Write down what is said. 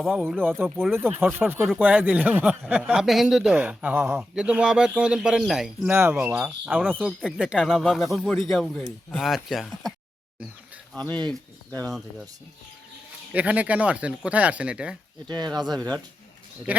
বাবা, ওগুলো অত পড়লে তো ফসফস করে কয়া দিলাম। আপনি হিন্দু তো? হ্যাঁ। কিন্তু মহাভারত কোনোদিন পড়েন নাই? না বাবা, আমরা চোখ থাকতে কানা বাবা, এখন পড়ি কেমন করি? আচ্ছা। আমি গাইবান্ধা থেকে আসছি। এখানে কেন আসছেন? কোথায় আসছেন এটা? এটা রাজা বিরাট। এটা।